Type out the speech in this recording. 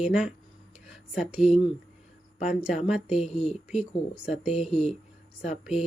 saddhiṃ pañcamattehi bhikkhusatehi sabbeheva